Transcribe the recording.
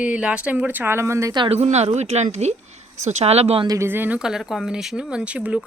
Last time కూడా చాలా మంది అయితే అడుగున్నారు ఇట్లాంటిది. సో చాలా బాగుంది design, colour combination, మంచి బ్లూ.